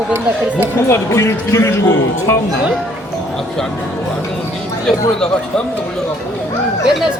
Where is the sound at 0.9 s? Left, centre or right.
Left.